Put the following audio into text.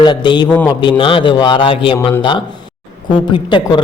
தெய்வம் அப்படின்னா அது வாராகி அம்மன் தான். கூப்பிட்ட குரல்.